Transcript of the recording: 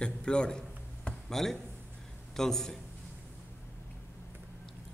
Explore, ¿vale? Entonces,